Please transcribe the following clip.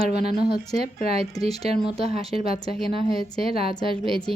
ঘর বানানো হচ্ছে। প্রায় 30টার মতো হাঁসের বাচ্চা কেনা হয়েছে। রাজহাঁস বেজিং।